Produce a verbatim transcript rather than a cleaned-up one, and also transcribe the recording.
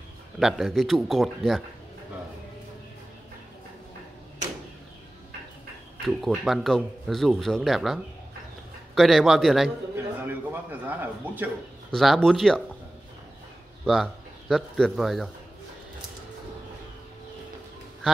Đặt ở cái trụ cột nha. Trụ cột ban công nó rủ xuống đẹp lắm. Cây này bao tiền anh? Cây này giao lưu các bác giá là bốn triệu. Giá bốn triệu. Vâng, rất tuyệt vời rồi.